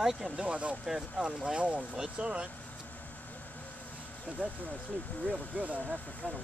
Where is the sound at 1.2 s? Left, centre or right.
Right.